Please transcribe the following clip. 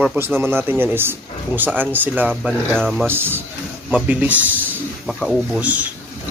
Purpose naman natin yan is kung saan sila banda mas mabilis makaubos.